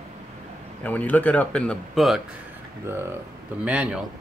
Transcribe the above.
And when you look it up in the book, the manual,